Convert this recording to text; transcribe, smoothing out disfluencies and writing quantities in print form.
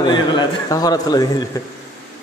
Yig'iladi. Tahorat qiladigan joy.